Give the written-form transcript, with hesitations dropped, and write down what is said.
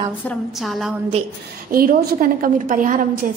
అవసరం చాలా ఉంది. ఈ రోజు కనుక మీరు పరిహారం